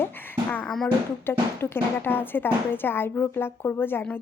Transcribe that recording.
আমারও টুকটাক একটু কেনাকাটা আছে। তারপরে যে আইব্রো প্লাক করবো, জানো।